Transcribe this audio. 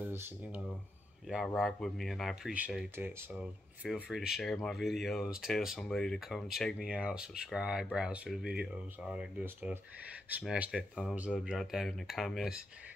You know, y'all rock with me and I appreciate that. So feel free to share my videos, tell somebody to come check me out, subscribe, browse through the videos, all that good stuff. Smash that thumbs up, drop that in the comments.